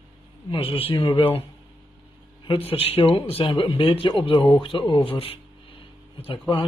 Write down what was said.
Maar zo zien we wel het verschil, zijn we een beetje op de hoogte over het aquarium.